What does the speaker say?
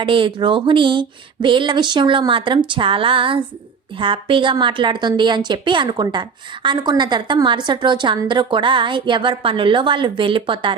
రోహిణి వీళ్ళ విషయంలో మాత్రం చాలా హ్యాపీగా మాట్లాడుతుంది అని చెప్పి అనుకుంటారు. అనుకున్న తర్వాత మరుసటి రోజు అందరూ కూడా ఎవరి పనుల్లో వాళ్ళు వెళ్ళిపోతారు.